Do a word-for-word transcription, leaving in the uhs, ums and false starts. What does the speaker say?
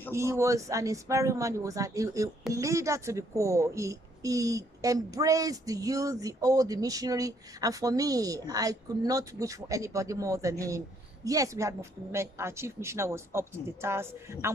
He was an inspiring man. He was an, a, a leader to the core. He, he embraced the youth, the old, the missionary. And for me, I could not wish for anybody more than him. Yes, we had Mufti Menk. Our chief missioner was up to the task. And